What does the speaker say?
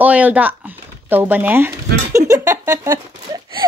Oil da ꯇꯧꯕꯅꯦ.